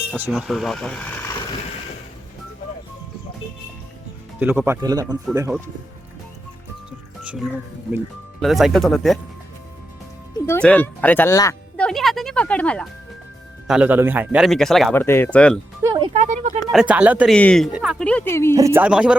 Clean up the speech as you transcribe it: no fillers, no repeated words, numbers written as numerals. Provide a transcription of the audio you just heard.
अशी मस्त जात आहे. ते लोक पाठवलं, आपण पुढे आहोत. चलो, सायकल चालवते. चल, अरे चल ना. दोन्ही हाताने पकड मला. चालव चालव, मी हाय. अरे मी कशाला घाबरते, चल. तू एका हाताने पकड. अरे चालव तरी. वाकडी होते मी. अरे चाल, मागाशी.